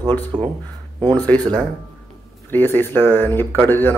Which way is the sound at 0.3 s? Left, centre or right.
Centre.